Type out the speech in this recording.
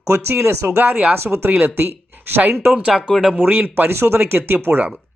കൊച്ചിയിലെ സ്വകാര്യ ആശുപത്രിയിലെത്തി ഷൈൻ ടോം ചാക്കോയുടെ മുറിയിൽ പരിശോധനയ്ക്കെത്തിയപ്പോഴാണ്.